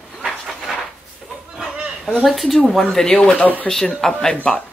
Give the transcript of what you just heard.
I would like to do one video without Christian up my butt.